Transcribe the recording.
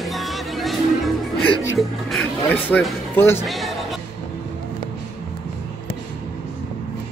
I swear, first.